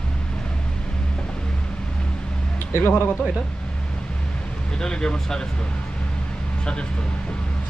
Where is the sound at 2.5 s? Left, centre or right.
Left.